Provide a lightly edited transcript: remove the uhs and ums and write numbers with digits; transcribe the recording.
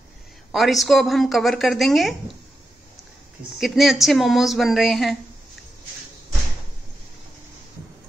और इसको अब हम कवर कर देंगे। कितने अच्छे मोमोज बन रहे हैं।